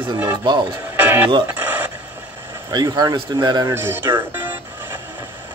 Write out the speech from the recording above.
In those balls, if you look. Are you harnessed in that energy? Sir.